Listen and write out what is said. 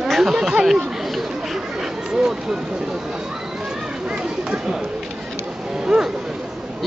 みんなかゆい。うん。